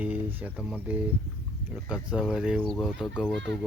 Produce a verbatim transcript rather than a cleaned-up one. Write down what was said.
शेतामध्ये कचरा वगैरे उगवतं, गवत उगवतं.